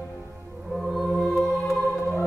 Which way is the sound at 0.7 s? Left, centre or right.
Centre.